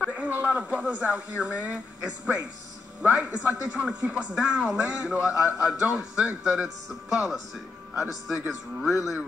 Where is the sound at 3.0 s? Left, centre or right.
Centre.